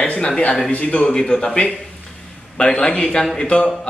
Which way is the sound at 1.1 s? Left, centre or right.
Centre.